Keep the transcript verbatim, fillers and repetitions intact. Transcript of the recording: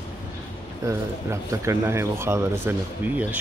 राब्ता करना है वो ख़ावर रज़ा नकवी या।